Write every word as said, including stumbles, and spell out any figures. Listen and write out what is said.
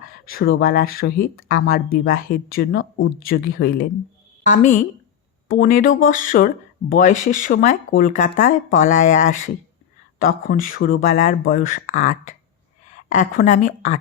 সুরবালার সহিত আমার বিবাহের জন্য উদ্যোগী হইলেন। আমি পনেরো বৎসর বয়সের সময় কলকাতায় পলায়া আসি, তখন সুরবালার বয়স আট। এখন আমি আট।